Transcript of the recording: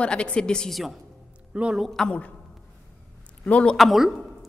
Avec cette décision. Loolu amul, loolu amul.